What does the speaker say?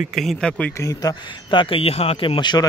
कहीं था, कोई कहीं था, ताकि यहाँ आके मशवरा।